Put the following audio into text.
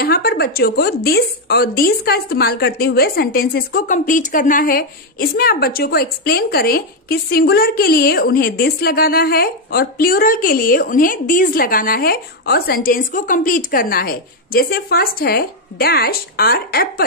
यहाँ पर बच्चों को दिस और दीज का इस्तेमाल करते हुए सेंटेंसेस को कंप्लीट करना है। इसमें आप बच्चों को एक्सप्लेन करें कि सिंगुलर के लिए उन्हें दिस लगाना है और प्लूरल के लिए उन्हें दीज लगाना है और सेंटेंस को कंप्लीट करना है। जैसे फर्स्ट है डैश are Apple.